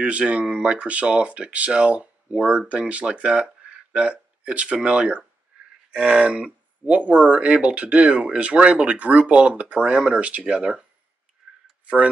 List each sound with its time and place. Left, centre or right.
0.0 s speech: right